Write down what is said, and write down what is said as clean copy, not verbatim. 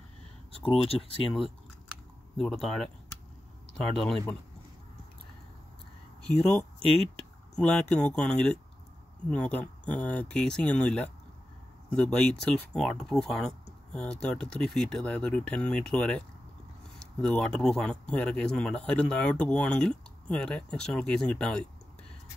Screw വെച്ച് fix ചെയ്യുന്നത് ഇതിവിടെ താഴെ താഴെ തള്ളി നിൽപ്പുണ്ട്. ഹീറോ 8 ബ്ലാക്ക് നോക്കുകയാണെങ്കിൽ നോക്കാം, കേസിംഗ് ഒന്നുമില്ല. ഇത് by it self water പ്രൂഫാണ്. 33 feet, അതായത് ഒരു 10 മീറ്റർ വരെ ഇത് വാട്ടർ പ്രൂഫാണ്. വേറെ കേസൊന്നും വേണ്ട. അതിലും താഴോട്ട് പോവുകയാണെങ്കിൽ വേറെ എക്സ്റ്റേണൽ കേസും കിട്ടാൽ മതി.